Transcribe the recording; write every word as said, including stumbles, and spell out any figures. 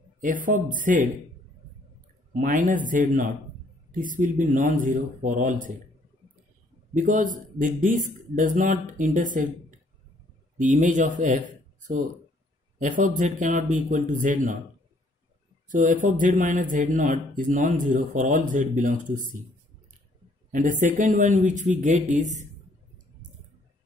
F of z minus z naught, this will be non-zero for all z, because the disk does not intersect the image of f, so f of z cannot be equal to z naught. So f of z minus z naught is non-zero for all z belongs to C. And the second one which we get is